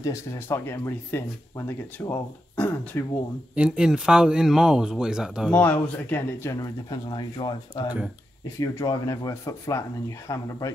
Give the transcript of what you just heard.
Discs, because they start getting really thin when they get too old and too worn. In miles, what is that though? Miles, again, it generally depends on how you drive. Okay. If you're driving everywhere foot flat and then you hammer the brake